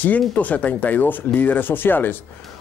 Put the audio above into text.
172 líderes sociales.